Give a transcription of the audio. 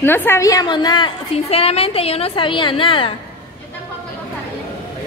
No sabíamos nada, sinceramente yo no sabía nada. Yo tampoco lo sabía.